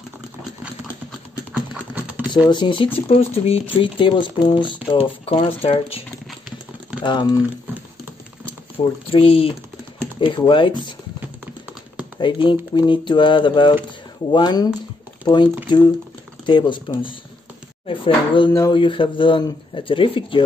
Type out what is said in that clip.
So since it's supposed to be 3 tablespoons of cornstarch for 3 egg whites, I think we need to add about 1.2 tablespoons. My friend will know you have done a terrific job.